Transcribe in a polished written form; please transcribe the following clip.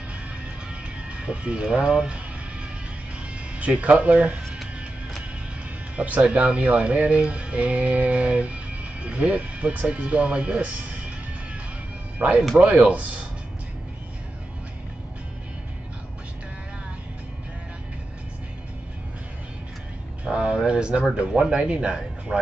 Flip these around. Jay Cutler. Upside down Eli Manning. And it looks like he's going like this. Ryan Broyles. That is numbered to 199.